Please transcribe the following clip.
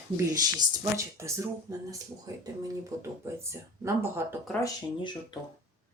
Більшість, бачите, зроблена, слухайте, мені подобається. Набагато краще, ніж ото.